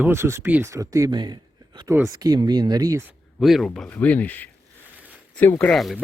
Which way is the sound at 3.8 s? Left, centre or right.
Left.